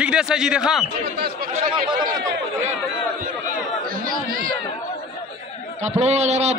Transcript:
ٹھیک دی سجید خان۔ کپړو والا.